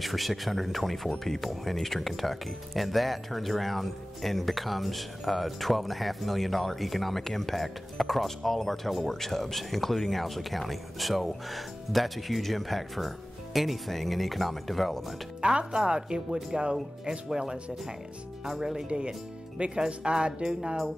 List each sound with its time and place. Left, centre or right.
0.0 s speech: centre
15.4 s speech: centre
18.6 s speech: centre